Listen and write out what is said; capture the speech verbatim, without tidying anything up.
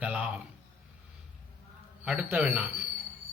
கலாம். அடுத்த வினா.